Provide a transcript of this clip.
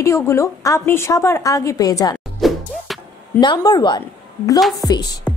ভিডিওগুলো আপনি সবার আগে পেয়ে যান। Number 1, globe fish.